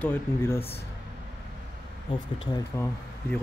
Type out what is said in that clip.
Deuten, wie das aufgeteilt war, wie die